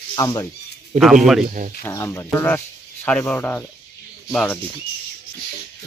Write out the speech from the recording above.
আমবাড়ি। আমবাড়ি। হ্যাঁ, আমবাড়ি। 12:30, 12টার দিকে।